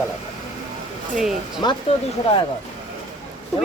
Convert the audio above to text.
এই মাত্র 200 টাকা গজ।